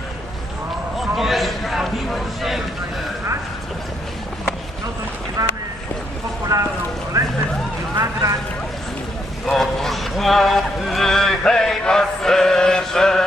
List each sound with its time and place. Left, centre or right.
1.1 s a sound: centre
5.4 s boat: right
6.5 s speech: right
7.1 s music: right
8.0 s boat: right
9.5 s a sound: centre